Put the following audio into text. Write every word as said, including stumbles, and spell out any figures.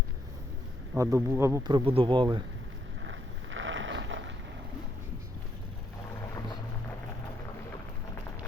А добу- або прибудували.